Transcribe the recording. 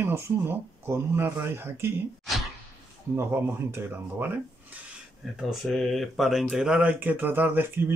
Menos 1 con una raíz aquí, nos vamos integrando, ¿vale? Entonces, para integrar hay que tratar de escribir.